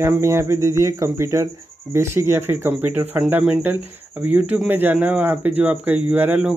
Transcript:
हम यहाँ पे दे दिए कंप्यूटर बेसिक या फिर कंप्यूटर फंडामेंटल। अब यूट्यूब में जाना है, वहाँ पे जो आपका URL होगा।